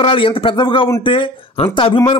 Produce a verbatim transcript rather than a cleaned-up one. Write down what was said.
ఎంత పెద్దవిగా ఉంటే అంత అభిమానం.